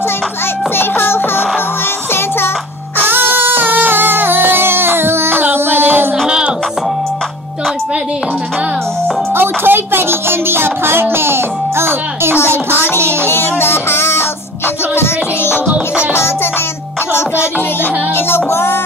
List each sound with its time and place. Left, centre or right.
0.7 s music: left
3.0 s music: right
6.2 s music: centre
9.3 s music: right
12.9 s child singing: right
13.3 s music: left
15.5 s music: right
18.1 s music: left